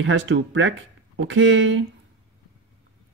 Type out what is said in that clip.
Has to break. Okay.